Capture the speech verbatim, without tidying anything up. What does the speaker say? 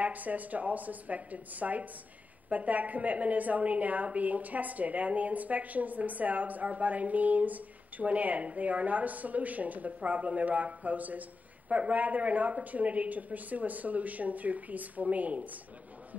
Access to all suspected sites, but that commitment is only now being tested, and the inspections themselves are but a means to an end. They are not a solution to the problem Iraq poses, but rather an opportunity to pursue a solution through peaceful means.